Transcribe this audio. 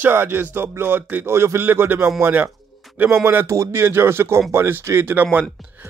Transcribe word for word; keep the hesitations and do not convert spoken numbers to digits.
Charges to blood clean. Oh, you feel Lego them man ya. Them man are too dangerous to come on the street in a man.